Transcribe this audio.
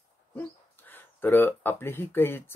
तर आपलीही काही.